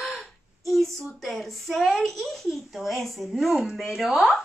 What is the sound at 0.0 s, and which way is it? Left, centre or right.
A child's voice, centre.